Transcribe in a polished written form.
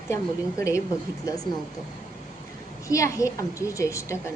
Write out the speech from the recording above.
त्या मुलींकडे बघितलंच नव्हतं. ही आहे आमची ज्येष्ठ कन्या.